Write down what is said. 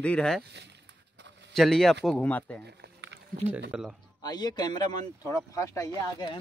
मंदिर है, चलिए आपको घुमाते हैं। चलो आइए कैमरामैन थोड़ा फास्ट आइए, आ गए हैं।